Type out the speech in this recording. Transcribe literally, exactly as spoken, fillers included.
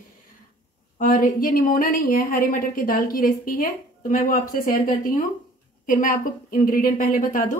और ये निमोना नहीं है, हरे मटर की दाल की रेसिपी है, तो मैं वो आपसे शेयर करती हूँ। फिर मैं आपको इंग्रेडिएंट पहले बता दूँ।